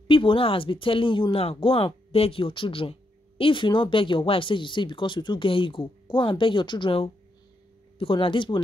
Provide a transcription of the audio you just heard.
People now has been telling you now, go and beg your children. If you not beg your wife, say you say because you too get ego, go and beg your children o. Because now these people.